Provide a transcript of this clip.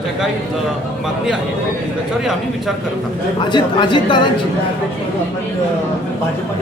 ज्या काही मागणी आहे त्याच्यावरही आम्ही विचार करत आहोत. अजितदादांची.